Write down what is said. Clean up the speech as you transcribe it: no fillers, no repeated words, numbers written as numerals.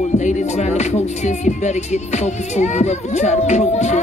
Ladies round the coast, you better get focused before you ever try to approach it.